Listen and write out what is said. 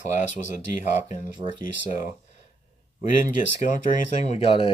Class was a D. Hopkins rookie, so we didn't get skunked or anything. We got a